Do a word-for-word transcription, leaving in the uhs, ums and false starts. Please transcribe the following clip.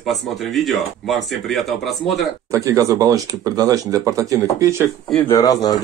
Посмотрим видео. Вам всем приятного просмотра. Такие газовые баллончики предназначены для портативных печек и для разного.